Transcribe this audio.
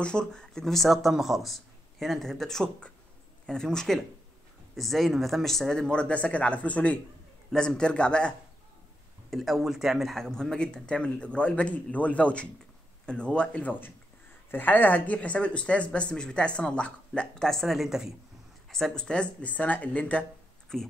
أشهر لقيت مفيش سداد تم خالص. هنا انت تبدا تشك، هنا في مشكلة، إزاي ان ما تمش سداد المورد ده، سكت على فلوسه ليه؟ لازم ترجع بقى الأول تعمل حاجة مهمة جدا، تعمل الاجراء البديل اللي هو ال vouching، اللي هو ال vouching. في الحالة دي هتجيب حساب الأستاذ، بس مش بتاع السنة اللاحقة، لا، بتاع السنة اللي انت فيها، حساب أستاذ للسنة اللي انت فيها.